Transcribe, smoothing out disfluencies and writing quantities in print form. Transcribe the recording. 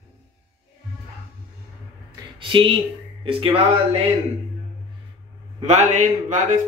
Sí, és que va lent. Va lent, va.